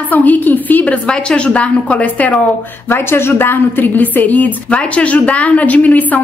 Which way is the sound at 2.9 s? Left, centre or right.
Left.